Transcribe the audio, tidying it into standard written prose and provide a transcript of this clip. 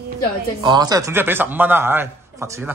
又係正。哦，即係總之係俾15蚊啦，唉，罰錢啦。